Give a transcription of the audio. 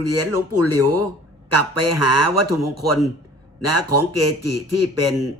เหรียญหลวงปู่หลิวกลับไปหาวัตถุมงคล นะของเกจิที่เป็น